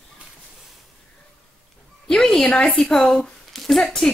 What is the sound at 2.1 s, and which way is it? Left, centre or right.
A woman's voice, centre.